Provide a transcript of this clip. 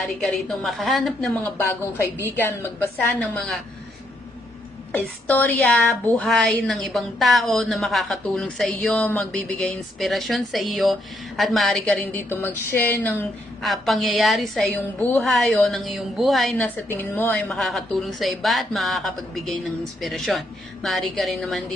Maaari ka rito makahanap ng mga bagong kaibigan, magbasa ng mga istorya, buhay ng ibang tao na makakatulong sa iyo, magbibigay inspirasyon sa iyo, at maaari ka rin dito mag-share ng pangyayari sa iyong buhay o ng iyong buhay na sa tingin mo ay makakatulong sa iba at makakapagbigay ng inspirasyon. Maaari ka rin naman